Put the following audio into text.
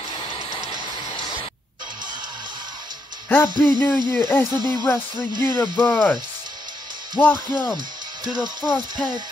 Happy New Year, SME Wrestling Universe! Welcome to the first pay.